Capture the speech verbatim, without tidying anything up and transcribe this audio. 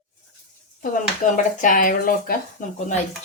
അപ്പോൾ നമുക്ക് നമ്മുടെ ചായ വെള്ളമൊക്കെ നമുക്കൊന്ന് അരിച്ചു.